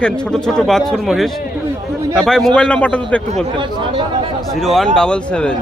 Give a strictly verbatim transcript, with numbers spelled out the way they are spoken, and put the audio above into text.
ছোট ছোট বাছুর মহিষ। ভাই, মোবাইল নাম্বারটা যদি একটু বলতেন। Zero one double seven.